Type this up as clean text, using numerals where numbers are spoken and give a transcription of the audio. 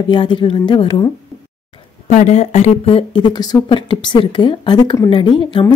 வியாதிகள் வந்து வரும். படை, அரிப்பு, இதுக்கு சூப்பர் டிப்ஸ் இருக்குது. அதுக்கு முன்னாடி நம்ம